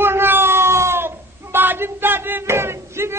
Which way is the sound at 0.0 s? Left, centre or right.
Right.